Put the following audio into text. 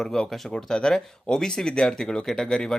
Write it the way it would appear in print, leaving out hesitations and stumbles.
ಅವಕಾಶ ಕೊಡ್ತಾ ಇದ್ದಾರೆ. OBC ವಿದ್ಯಾರ್ಥಿಗಳು ಕೆಟಗರಿ 1.